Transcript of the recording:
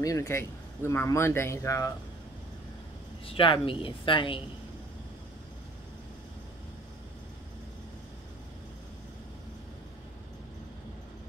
Communicate with my mundane job. It's driving me insane.